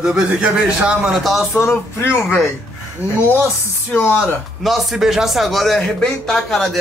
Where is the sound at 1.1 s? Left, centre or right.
Centre.